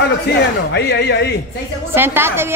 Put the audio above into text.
El oxígeno, ahí, ahí, ahí. Sentate bien.